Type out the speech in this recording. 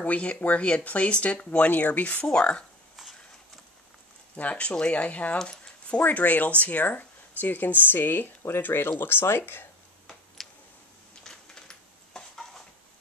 Where he had placed it 1 year before. And actually, I have 4 dreidels here, so you can see what a dreidel looks like.